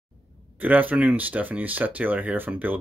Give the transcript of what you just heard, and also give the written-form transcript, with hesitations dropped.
Good afternoon, Stephanie. Seth Taylor here from Build